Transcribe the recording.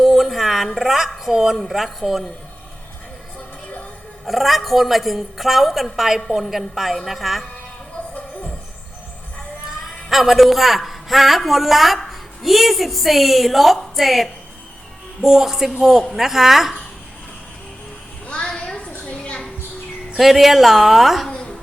คูณหารระคนระคน ระคนหมายถึงเคล้ากันไปปนกันไปนะคะ เอามาดูค่ะ หาผลลัพธ์ 24 ลบ 7 บวก 16 นะคะ ว่านี้รู้สึกเคยเรียน เคยเรียนเหรอ